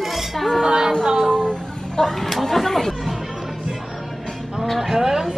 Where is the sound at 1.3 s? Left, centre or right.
Left.